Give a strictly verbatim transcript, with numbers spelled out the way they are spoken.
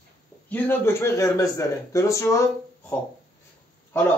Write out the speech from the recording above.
یه دونه دکمه قرمز داره. درست شد؟ خب حالا.